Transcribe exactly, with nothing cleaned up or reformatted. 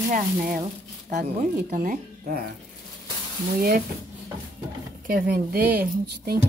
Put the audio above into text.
Reais nela. Tá bonita, né? Tá. Mulher quer vender, a gente tem que